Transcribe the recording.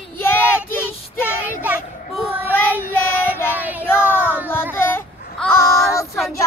Yetiştirdi bu ellere yolladı. Al sancak.